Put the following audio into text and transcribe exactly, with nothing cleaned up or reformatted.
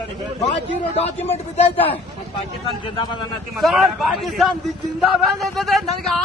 ಬಾಕಿ ಇರೋ ಡಾಕ್ಯುಮೆಂಟ್ ಬಿದ್ದೈತೆ. ಪಾಕಿಸ್ತಾನ ಜಿಂದಾಬಾದ್ ಅನ್ನತಿ. ಸರ್, ಪಾಕಿಸ್ತಾನ್ ಜಿಂದಾಬಾದ್ ಅಂತಂದ್ರೆ ನನಗೆ.